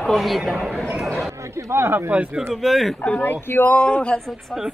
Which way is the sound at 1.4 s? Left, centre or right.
Right.